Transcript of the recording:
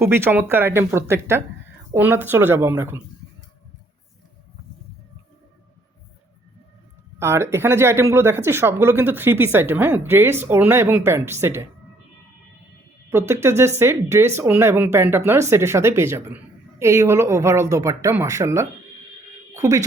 খুবই চমৎকার আইটেম প্রত্যেকটা। ওড়নাতে চলে যাবো আমরা এখন। আর এখানে যে আইটেমগুলো দেখাচ্ছি সবগুলো কিন্তু 3 পিস আইটেম, হ্যাঁ, ড্রেস, ওড়না এবং প্যান্ট সেটে। প্রত্যেকটা যে সেট, ড্রেস, ওড়না এবং প্যান্ট আপনারা সেটের সাথে পেয়ে যাবেন। এই হলো ওভারঅল দোপাট্টা, মাশাআল্লাহ খুবই।